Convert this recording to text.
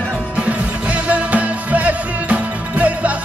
In the best fashion, plays by.